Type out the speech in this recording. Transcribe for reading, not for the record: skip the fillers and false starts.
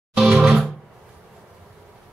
(no speech)